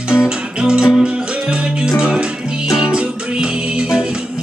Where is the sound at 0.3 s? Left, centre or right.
Centre.